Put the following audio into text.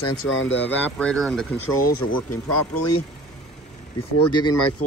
Sensor on the evaporator and the controls are working properly. Before giving my full